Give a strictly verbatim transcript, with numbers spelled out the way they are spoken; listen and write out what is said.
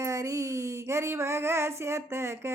करी गरीब ग शेतकरी.